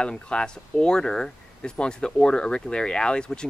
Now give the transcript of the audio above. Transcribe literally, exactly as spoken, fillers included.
Class, order. This belongs to the order Auriculariales, which